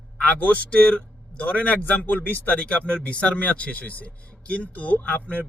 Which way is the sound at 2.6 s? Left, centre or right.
Left.